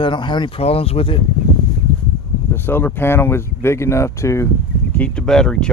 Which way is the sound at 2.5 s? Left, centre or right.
Centre.